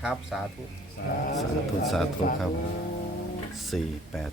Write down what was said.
ครับ สาธุ สาธุสาธุครับ48